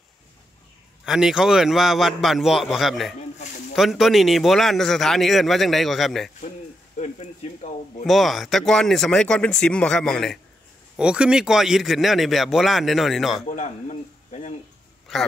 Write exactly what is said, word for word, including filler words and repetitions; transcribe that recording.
อันนี้เขาเอิ้นว่าวัดบ้านเวาะบ่ครับเนี่ย แม่นครับ ต้นต้นนี้นี่โบราณสถานนี่เอิ้นว่าจังไดก่อนครับเนี่ย เพิ่นเอิ้นเป็นสิมเก่าโบสถ์ บ่แต่ก่อนนี่สมัยก่อนเป็นสิมบ่ครับหม่องเนี่ยโอ้คือมีก่ออิฐขึ้นแนวนี่แบบโบราณแน่นอนนี่เนาะ โบราณมันก็ยัง ครับ